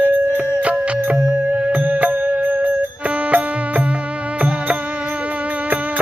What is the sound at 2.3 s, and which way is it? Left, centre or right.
Music, right.